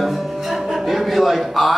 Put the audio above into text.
He'd be like, I.